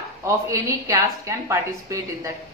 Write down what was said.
Of any caste can participate in that.